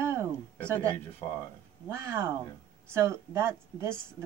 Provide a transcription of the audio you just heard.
At the age of 5. Wow. Yeah. So the